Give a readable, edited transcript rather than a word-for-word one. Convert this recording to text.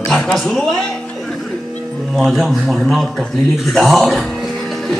थाटा सुरू आहे. माझ्या मरणावर टपलेली गिधाड.